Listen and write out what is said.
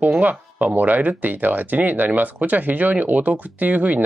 ポンがもらえるっていった形になります。こちら非常にお得っていう風に